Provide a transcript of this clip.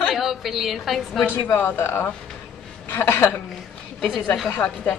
They are brilliant. Thanks, Mum. Would you rather, this is like a hypothetical.